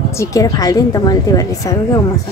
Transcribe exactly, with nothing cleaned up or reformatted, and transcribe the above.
झिकेर फालिदिएँ नि त मैले, त्यही भएर रिसाएको क्या ऊ मसँग।